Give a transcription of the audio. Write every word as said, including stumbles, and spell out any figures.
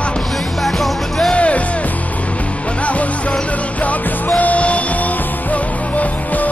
I think back on the days when I was your little dog.